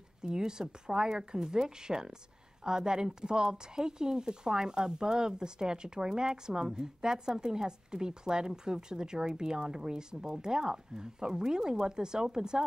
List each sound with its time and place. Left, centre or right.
0.2 s speech: right